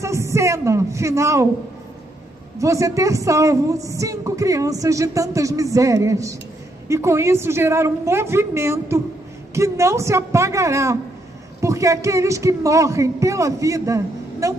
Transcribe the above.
Cena final, você ter salvo 5 crianças de tantas misérias e com isso gerar um movimento que não se apagará, porque aqueles que morrem pela vida não.